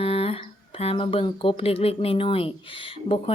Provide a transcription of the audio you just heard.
พามาเบิ่งกบเล็กๆ น้อยๆ บ่ค่อย